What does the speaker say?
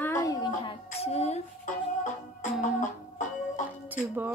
Now you can have two.